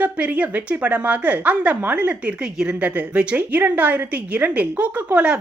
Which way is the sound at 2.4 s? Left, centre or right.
Centre.